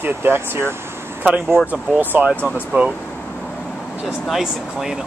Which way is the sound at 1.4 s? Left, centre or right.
Centre.